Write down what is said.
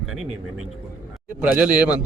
కానీ నేను విన్నవించుకుంటున్నాను. ప్రజలు ఏమంత.